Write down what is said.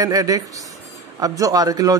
Addicts. अब जो archaeology.